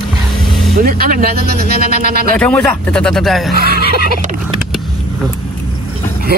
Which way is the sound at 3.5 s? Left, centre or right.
Left.